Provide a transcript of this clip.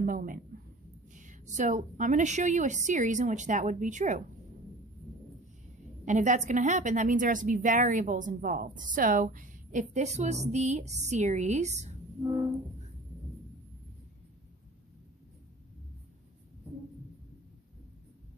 Moment. So I'm going to show you a series in which that would be true. And if that's going to happen, that means there has to be variables involved. So if this was the series